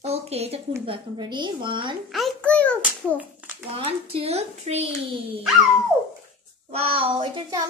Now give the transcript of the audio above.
ওকে, এটা খুলবো এখন। Ready? 1 1 2 3। Wow, এটা।